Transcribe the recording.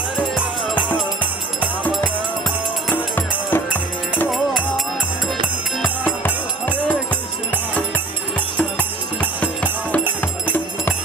Hare Rama, Rama Rama, Hare Hare.